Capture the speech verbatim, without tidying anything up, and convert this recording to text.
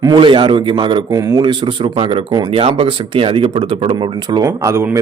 மூளை ஆரோக்கியமாக இருக்கும், மூளை சுறுசுறுப்பாக இருக்கும், ஞாபக சக்தி அதிகப்படுத்தப்படும் அப்படின்னு சொல்லுவோம். அது உண்மை.